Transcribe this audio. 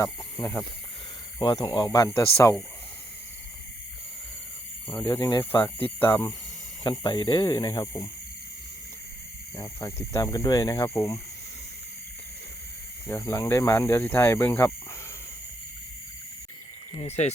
นะครับ เพราะว่าต้องออกบ้านแต่เช้า เอาเดี๋ยวจั่งใดฝากติดตามกันไปเด้อนะครับผม นะครับ ฝากติดตามกันด้วยนะครับผม เดี๋ยวหลังได้หมานเดี๋ยวสิถ่ายให้เบิ่งครับ ใส่